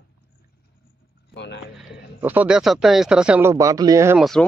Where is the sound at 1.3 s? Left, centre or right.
Left.